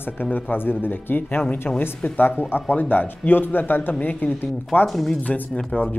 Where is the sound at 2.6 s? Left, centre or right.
Left.